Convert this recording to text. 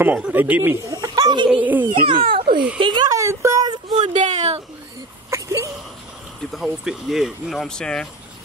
Come on, hey, get me. Get me. He got his pants pulled down. Get the whole fit. Yeah, you know what I'm saying?